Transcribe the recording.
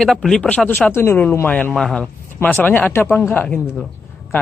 Kita beli per satu-satu ini lumayan mahal. Masalahnya ada apa enggak gitu loh.